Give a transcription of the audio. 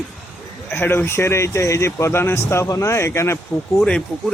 Head অফিসের এই যে প্রধান স্থাপনা, এখানে পুকুর, এই পুকুর।